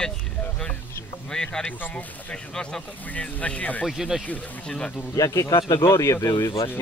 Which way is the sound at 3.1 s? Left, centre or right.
Left.